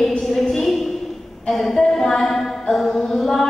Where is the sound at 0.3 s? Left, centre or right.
Centre.